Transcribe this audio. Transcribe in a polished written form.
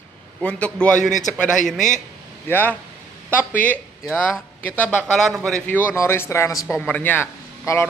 Untuk dua unit sepeda ini ya, tapi ya kita bakalan mereview Noris Transformernya. Kalau